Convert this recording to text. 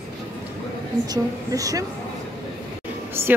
Ничего, решим. Все.